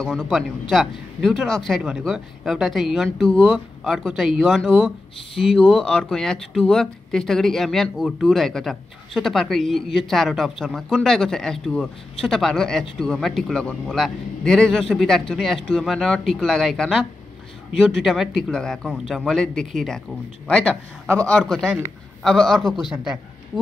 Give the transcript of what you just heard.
लगाउनु पर्ने हुन्छ। न्युट्रल अक्साइड भनेको एउटा चाहिँ N2O, अर्को चाहिँ NO, CO, अर्को H2O, त्यस्तै गरी MnO2 रहेको छ। सो तपाईँहरूको यो चारवटा अप्सनमा कुन रहेको छ? H2O। So तपाईँहरूको H2Oमा टिक लगाउनु होला। धेरै जसो विद्यार्थीहरूले H2Oमा नटिक लगाइकन यो दुइटामा टिक लगाएको हुन्छ, मैले देखिरहेको हुन्छु है त। अब अर्को क्वेसन चाहिँ।